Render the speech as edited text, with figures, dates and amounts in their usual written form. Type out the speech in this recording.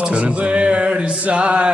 Können.